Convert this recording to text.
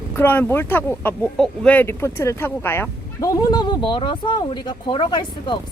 그러면 뭘 타고, 왜 리포트를 타고 가요? 너무너무 멀어서 우리가 걸어갈 수가 없어요.